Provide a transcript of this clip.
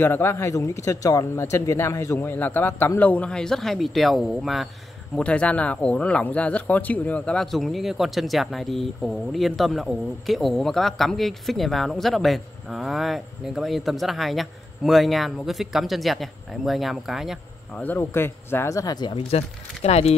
Là các bác hay dùng những cái chân tròn mà chân Việt Nam hay dùng ấy, là các bác cắm lâu nó rất hay bị tòe ổ, mà một thời gian là ổ nó lỏng ra rất khó chịu. Nhưng mà các bác dùng những cái con chân dẹt này thì ổ yên tâm là cái ổ mà các bác cắm cái phích này vào nó cũng rất là bền. Đấy, nên các bác yên tâm rất là hay nhá. 10.000 một cái phích cắm chân dẹt nha. Đấy, 10.000 một cái nhá. Đó, rất ok, giá rất là rẻ bình dân. Cái này thì.